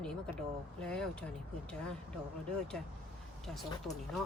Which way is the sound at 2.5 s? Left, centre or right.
Centre.